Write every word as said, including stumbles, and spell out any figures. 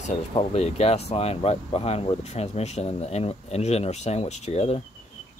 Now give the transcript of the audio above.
So there's probably a gas line right behind where the transmission and the en engine are sandwiched together.